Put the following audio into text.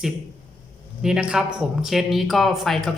10 นี่นะครับผมเคสนี้ก็ไฟกระ